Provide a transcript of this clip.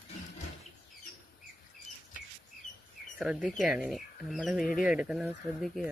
ശ്രദ്ധിക്കുകയാണ് ഇനി നമ്മൾ വീഡിയോ എടുക്കുന്നത് ശ്രദ്ധിക്കുക.